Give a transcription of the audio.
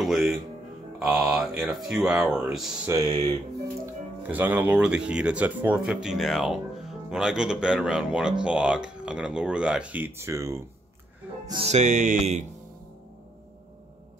In a few hours, say, because I'm going to lower the heat. It's at 450 now. When I go to bed around 1 o'clock, I'm going to lower that heat to, say,